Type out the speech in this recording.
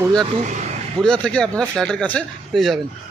গড়িয়া থেকে আপনারা ফ্ল্যাটের কাছে পেয়ে যাবেন।